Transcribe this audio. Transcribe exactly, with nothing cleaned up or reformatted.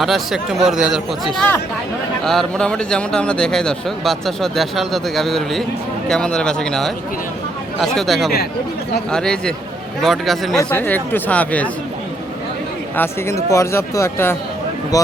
আঠাশ সেপ্টেম্বর দুই হাজার পঁচিশ। আর মোটামুটি যেমনটা আমরা দেখাই দর্শক, বাচ্চা সহ দেশাল যাতে গাভী গরুলি কেমন দরে বেচা কিনা হয় আজকেও দেখাবো। আর এই যে বট গাছের নিচে একটু ছায়া পেয়েছি আজকে, কিন্তু পর্যাপ্ত একটা।